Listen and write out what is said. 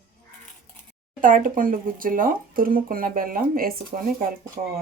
తాటిపండు గుజ్జులో తురుముకున్న బెల్లం వేసుకొని కలుపుకోవాలి.